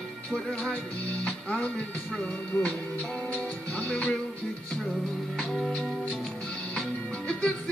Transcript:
For the hype, I'm in trouble. I'm in real big trouble. If this